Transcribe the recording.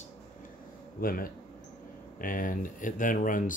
limit, and it then runs